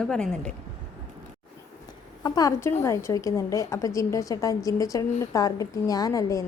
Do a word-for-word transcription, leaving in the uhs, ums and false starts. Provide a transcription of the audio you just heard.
പറയുന്നുണ്ട്. അപ്പോൾ അർജുൻ ചോദിക്കുന്നുണ്ട്, അപ്പോൾ ജിൻഡോ ചേട്ടാ, ജിൻഡോ ചേട്ടന്റെ ടാർഗറ്റ് ഞാനല്ലേ?